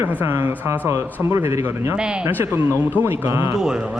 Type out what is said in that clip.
항상 사서 선물을 해드리거든요. 네. 날씨가 또 너무 더우니까. 너무 더워요.